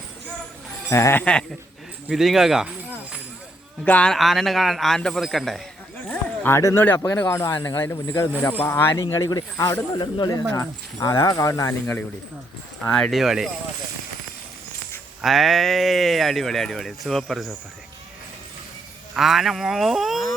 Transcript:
മിഥുൻ കാക്ക, നിങ്ങൾക്ക് ആനനെ കാണാൻ ആനന്റെ ഒപ്പം നിൽക്കണ്ടേ? അവിടെ നിന്നോളി, അപ്പം ഇങ്ങനെ കാണും ആന. നിങ്ങൾ അതിന്റെ മുന്നിൽ നിന്നോളി. അപ്പം ആന ഇങ്ങളി കൂടി അവിടെ നിന്നോളി, നിന്നോളി. അതാ കാണുന്ന ആന ഇങ്ങളി കൂടി. അടിപൊളി, ഏയ് അടിപൊളി അടിപൊളി, സൂപ്പർ സൂപ്പർ. ആന.